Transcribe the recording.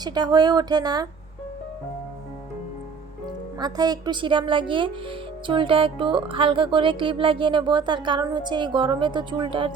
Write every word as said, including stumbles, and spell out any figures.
সেটা হয়ে ওঠে না। মাথায় একটু সিরাম লাগিয়ে চুলটা একটু হালকা করে ক্লিপ লাগিয়ে নেব, তার কারণ হচ্ছে এই গরমে তো চুলটা।